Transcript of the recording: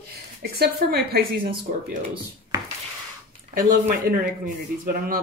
Except for my Pisces and Scorpios. I love my internet communities, but I'm not